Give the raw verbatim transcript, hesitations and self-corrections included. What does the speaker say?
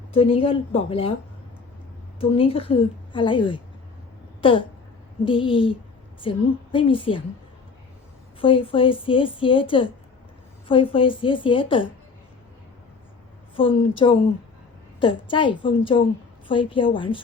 ตัวนี้ก็บอกไปแล้ว ตรงนี้ก็คืออะไรเอ่ย เต D E เสียงไม่มีเสียง เฟยเฟยเสียเสียเจอเฟยเฟยเสียเสียเตอเฟิงจง เตอใจเฟิงจงเฟยเพียวหวาน。